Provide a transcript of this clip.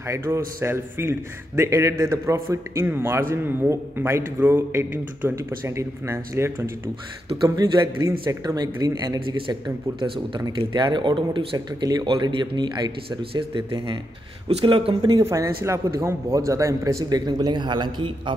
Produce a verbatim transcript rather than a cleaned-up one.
Hydrocell field. They added that the profit in margin might grow eighteen to twenty percent in financial year twenty-two. तो company जो है green sector में, green energy के sector में पूरी तरह से उतरने के लिए तैयार है। ऑटोमोटिव सेक्टर के लिए ऑलरेडी अपनी I T services देते हैं। उसके अलावा कंपनी के फाइनेंशियल आपको दिखाऊं, बहुत ज़्यादा इंप्रेसिव देखने को मिलेंगे। हालांकि आप।